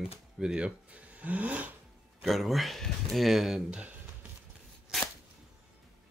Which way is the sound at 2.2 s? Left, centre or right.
Centre.